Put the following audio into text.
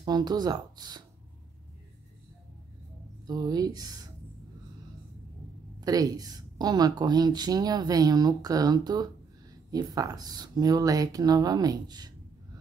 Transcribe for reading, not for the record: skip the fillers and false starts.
Pontos altos. 2, 3. Uma correntinha, venho no canto e faço meu leque novamente.